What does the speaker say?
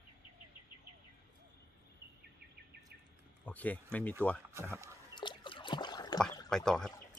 โอเค ไม่มีตัวนะครับ ไปต่อครับ